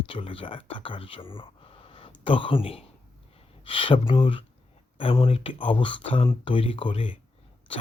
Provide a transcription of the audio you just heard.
চলে যায় থাকার জন্য। তখনই শাবনূর এমন একটি অবস্থান তৈরি করে।